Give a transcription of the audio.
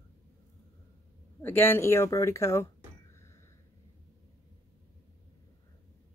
Again, EO Brodico.